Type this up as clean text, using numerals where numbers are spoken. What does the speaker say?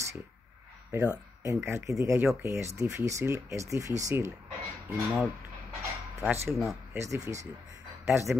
Però encara que diga jo que és difícil, és difícil. I molt fàcil no, és difícil. T'has de